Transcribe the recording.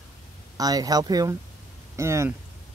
I help him and.